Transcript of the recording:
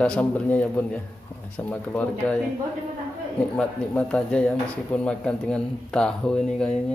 Sambelnya ya Bun ya, sama keluarga ya. Nikmat-nikmat aja ya, meskipun makan dengan tahu ini kayaknya.